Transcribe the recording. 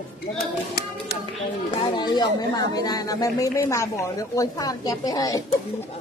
ได้นะยองไม่มาไม่ได้นะไม่มาบอกเดี๋ยวโอนค่าแก๊ปไปให้